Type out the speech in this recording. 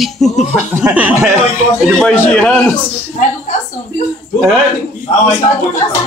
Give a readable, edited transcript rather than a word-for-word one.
Depois de anos. É educação, viu? É?